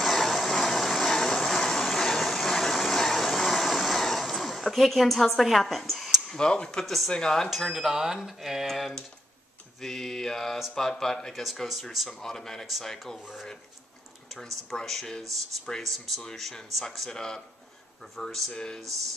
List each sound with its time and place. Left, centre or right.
0.0 s vehicle: centre
6.3 s speech: centre
7.4 s speech: centre
11.6 s speech: centre
12.1 s speech: centre
13.0 s speech: centre
14.8 s speech: centre
18.5 s speech: centre